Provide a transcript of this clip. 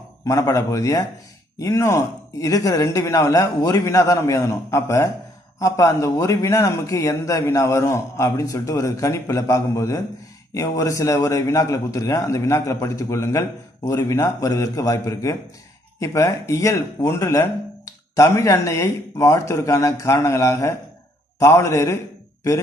மனப்பாட பகுதியை. இன்னும் இருக்கிற 2 வினாவில் ஒரு வினா தான் நம்ம எழுதணும். அப்போ அந்த ஒரு வினா நமக்கு எந்த வினா வரும் அப்படின்னு சொல்லிட்டு ஒரு கணிப்பில் பார்க்கும்போது ஒரு சில வினாக்களை கொடுத்துருக்கேன். அந்த வினாக்களை படித்துக் கொள்ளுங்கள். ஒரு வினா வருவதற்கு வாய்ப்பு இருக்குது. இப்போ இயல் 1ல் தமிழ் அன்னையை வாழ்த்துவதற்கான காரணங்களாக பாவலரேறு.